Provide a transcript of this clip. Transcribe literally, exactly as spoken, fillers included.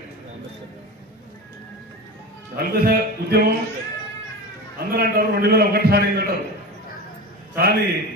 మలిదశ ఉద్యమం అందరూ అంటారు రెండు వేల ఒకటి స్టార్ట్ అయిందంటారు, కానీ.